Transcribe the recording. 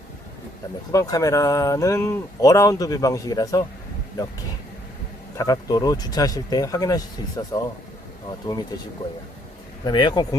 그 다음에 후방 카메라는 around view 방식이라서 이렇게 다각도로 주차하실 때 확인하실 수 있어서 도움이 되실 거예요. 그 다음에 에어컨.